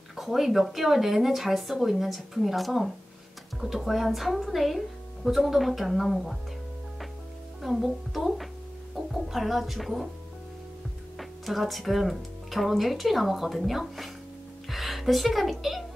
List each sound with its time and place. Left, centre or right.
0.1 s speech: centre
7.6 s speech: centre
11.1 s speech: centre